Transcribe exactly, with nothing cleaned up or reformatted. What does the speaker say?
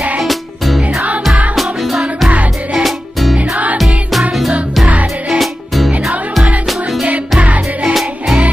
And all my homies gonna ride today. And all these mommies look fly today. And all we wanna do is get by today. Hey.